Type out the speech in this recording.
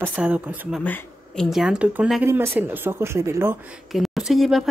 Pasado con su mamá. En llanto y con lágrimas en los ojos reveló que no se llevaba.